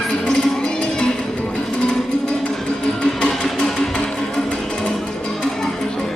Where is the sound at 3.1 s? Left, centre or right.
Centre.